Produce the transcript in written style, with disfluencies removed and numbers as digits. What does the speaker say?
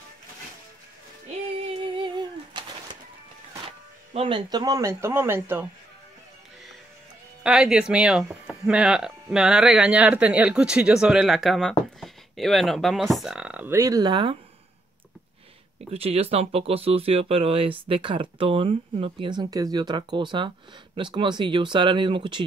Y momento, momento, momento. Ay, Dios mío, me van a regañar, tenía el cuchillo sobre la cama. Y bueno, vamos a abrirla. Mi cuchillo está un poco sucio, pero es de cartón. No piensen que es de otra cosa. No es como si yo usara el mismo cuchillo.